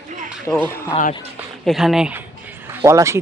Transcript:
তো আর এখানে পলাশি।